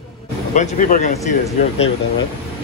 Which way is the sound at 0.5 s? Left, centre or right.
Centre.